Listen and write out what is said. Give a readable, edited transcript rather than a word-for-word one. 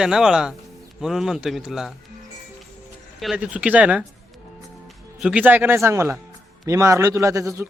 आहे ना बाळा, म्हणून म्हणतोय मी तुला. केलं ते चुकीचं आहे ना? चुकीचं आहे का नाही सांग मला. मी मारलोय तुला, त्याचं चूक.